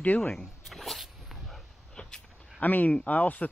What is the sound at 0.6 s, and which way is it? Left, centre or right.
Dog, centre.